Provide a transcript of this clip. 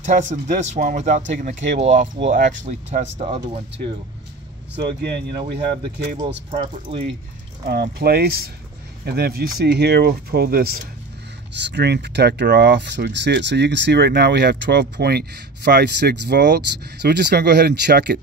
Testing this one without taking the cable off, we'll actually test the other one too. So again, you know, we have the cables properly placed. And then if you see here, we'll pull this screen protector off so we can see it. So you can see right now we have 12.56 volts. So we're just going to go ahead and check it.